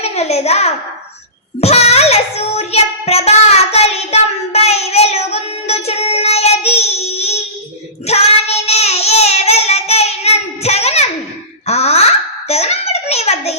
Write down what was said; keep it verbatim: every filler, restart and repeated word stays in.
వినలేదా? బాల సూర్య ప్రభా కలితంపై వెలుగొందుచున్నయది దానినే ఏ వెలకైనంతగనం ఆ తెగనమ్ముడుకు నీ వద్ద.